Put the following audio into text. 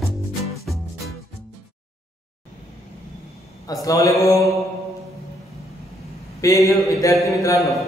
अस्सलाम वालेकुम प्रिय विद्यार्थी मित्रांनो.